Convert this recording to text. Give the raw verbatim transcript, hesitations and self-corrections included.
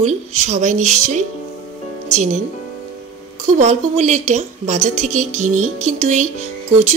সবাই নিশ্চয়ই চেনেন। খুব অল্প মূল্যে এটা বাজার থেকে কিনি, কিন্তু এই কচু।